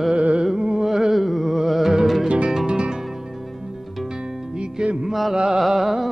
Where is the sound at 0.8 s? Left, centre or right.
Centre.